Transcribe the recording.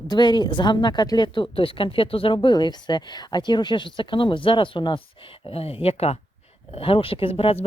Двері з говна котлету, тобто конфету зробили і все. А ті гроші, що зекономить, зараз у нас яка? Грошики збирати.